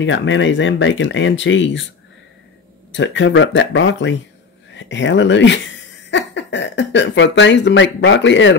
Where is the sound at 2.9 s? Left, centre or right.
Left.